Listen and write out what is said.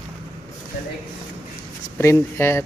LX. Sprint.